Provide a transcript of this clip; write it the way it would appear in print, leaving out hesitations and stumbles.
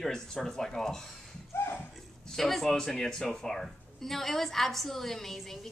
Or is it sort of like, oh, so close and yet so far? No, it was absolutely amazing.